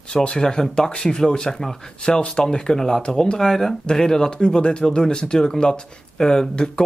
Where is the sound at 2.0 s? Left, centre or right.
Left.